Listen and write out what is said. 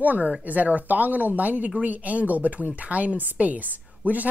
Corner is that orthogonal 90-degree angle between time and space. We just